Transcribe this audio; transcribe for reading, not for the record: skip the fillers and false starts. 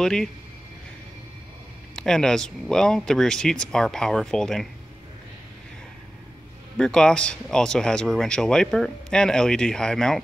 And as well, the rear seats are power folding. Rear glass also has a rear windshield wiper and LED high mount.